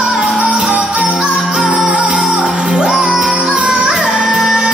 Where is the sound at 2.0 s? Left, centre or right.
Right.